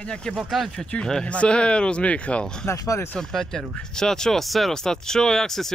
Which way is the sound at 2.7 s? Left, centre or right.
Left.